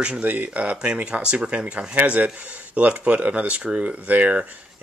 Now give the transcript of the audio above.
Version of the Famicom, Super Famicom has it, you'll have to put another screw there.